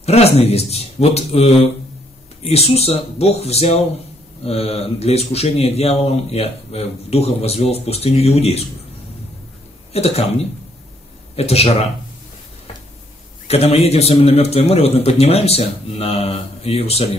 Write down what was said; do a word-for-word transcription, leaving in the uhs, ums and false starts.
Разные есть. Вот э, Иисуса Бог взял э, для искушения дьяволом и э, духом возвел в пустыню иудейскую. Это камни, это жара. Когда мы едем с вами на Мертвое море, вот мы поднимаемся на Иерусалим.